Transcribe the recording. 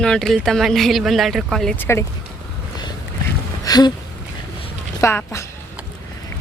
ನೋಡ್ರಿ ಇಲ್ಲಿ ತಮ್ಮಣ್ಣ ಇಲ್ಲಿ ಬಂದಾಳ್ರಿ ಕಾಲೇಜ್ ಕಡೆ. ಪಾಪ.